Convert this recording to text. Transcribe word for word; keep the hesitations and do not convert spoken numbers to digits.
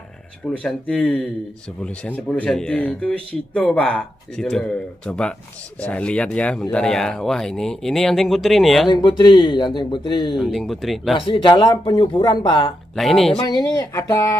sepuluh sentimeter. sepuluh sentimeter. sepuluh sentimeter ya. Itu sito, Pak. Situ. Loh. Coba ya. Saya lihat ya, bentar ya. Ya. Wah, ini ini anting putri nih ya. Anting putri, anting putri. Anting putri. Lah, masih dalam penyuburan, Pak. Lah ini nah, memang ini ada.